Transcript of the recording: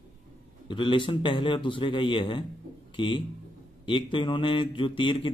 relation पहले और दूसरे का ये है कि एक तो इन्होंने जो तीर की